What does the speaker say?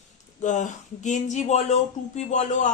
গেঞ্জি বলো, টুপি বলো।